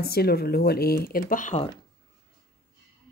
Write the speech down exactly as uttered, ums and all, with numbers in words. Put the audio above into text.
Sailor اللي هو الايه؟ البحار.